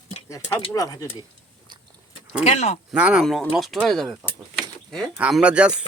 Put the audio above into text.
সবগুলা ভাজো দে। কেন? না না, নষ্ট হয়ে যাবে পাপড়। হ্যাঁ। আমরা জাস্ট।